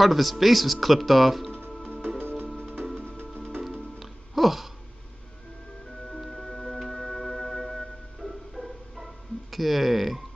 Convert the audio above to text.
Part of his face was clipped off. Oh. Okay.